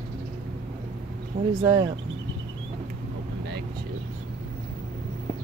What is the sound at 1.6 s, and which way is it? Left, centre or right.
Speech, centre.